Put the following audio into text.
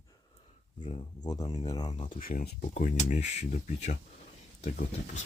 Że woda mineralna tu się spokojnie mieści do picia. Tego typu.